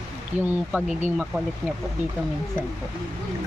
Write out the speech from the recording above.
Yung pagiging makulit niya po dito minsan po.